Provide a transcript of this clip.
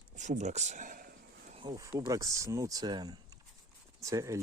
Фубракс. Фубракс, ну це.